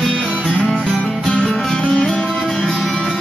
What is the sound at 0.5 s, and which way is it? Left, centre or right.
Music, left.